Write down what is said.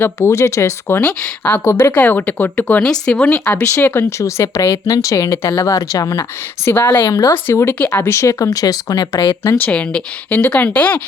పూజ చేసుకొని ఆ కొబ్బరికాయ ఒకటి కొట్టుకొని శివుని అభిషేకం చూసే ప్రయత్నం చేయండి. తెల్లవారుజామున శివాలయంలో శివుడికి అభిషేకం చేసుకునే ప్రయత్నం చేయండి. ఎందుకంటే